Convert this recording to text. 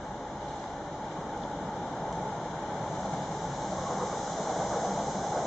(no speech)